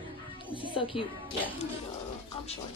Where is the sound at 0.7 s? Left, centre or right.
Centre.